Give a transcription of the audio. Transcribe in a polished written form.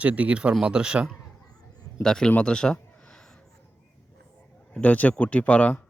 হচ্ছে দিঘিরপাড় মাদ্রাসা, দাখিল মাদ্রাসা। এটা হচ্ছে কুটিপাড়া।